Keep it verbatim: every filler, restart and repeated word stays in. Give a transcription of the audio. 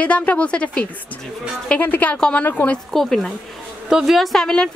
যে দামটা বলছে এটা ফিক্সড, এখান থেকে আর কমানোর কোনো স্কোপই নাই। তো ভিউয়ার্স, ফ্যামিলি।